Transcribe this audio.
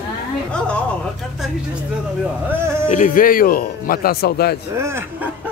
Olha lá, ó, o cara tá registrando ali, ó. Ele veio matar a saudade. É.